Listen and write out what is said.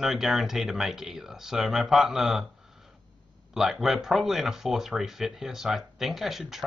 No guarantee to make either. So my partner, like, we're probably in a 4-3 fit here, so I think I should try.